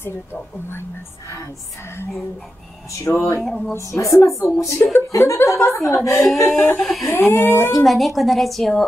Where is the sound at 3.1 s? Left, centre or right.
Left.